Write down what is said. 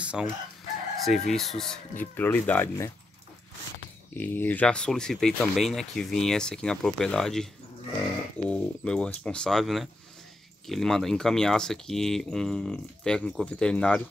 São serviços de prioridade, né? E já solicitei também, né, que viesse aqui na propriedade com o meu responsável, né, que ele encaminhasse aqui um técnico veterinário.